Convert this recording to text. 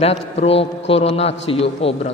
Про коронацію образу.